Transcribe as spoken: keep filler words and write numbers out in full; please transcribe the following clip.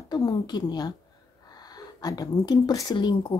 Atau mungkin ya, ada mungkin perselingkuhan.